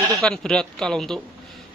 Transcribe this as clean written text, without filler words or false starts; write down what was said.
Itu kan berat kalau untuk.